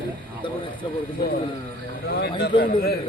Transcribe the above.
ఇంట్లో.